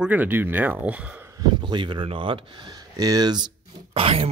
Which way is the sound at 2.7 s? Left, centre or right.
Right.